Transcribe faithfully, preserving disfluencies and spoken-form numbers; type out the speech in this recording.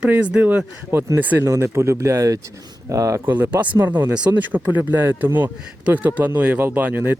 Приїздили, от не сильно вони полюбляють, а, коли пасмурно, вони сонечко полюбляють. Тому той, хто планує в Албанію на.